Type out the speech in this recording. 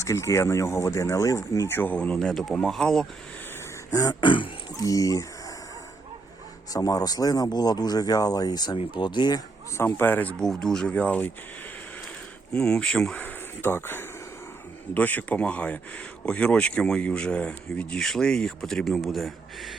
Скільки я на нього води не лив, нічого воно не допомагало. І сама рослина була дуже вяла, і самі плоди, сам перець був дуже вялий. Ну, в общем, так, дощик допомагає. Огірочки мої вже відійшли, їх потрібно буде.